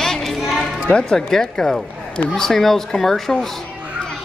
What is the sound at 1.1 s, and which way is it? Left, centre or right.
Speech, centre.